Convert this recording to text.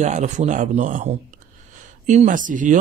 یعرفون ابناءهم. این مسیحی.